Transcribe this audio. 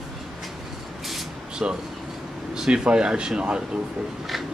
So, see if I actually know how to do it first.